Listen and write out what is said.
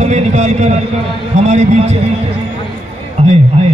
समय निकालकर हमारे बीच आए।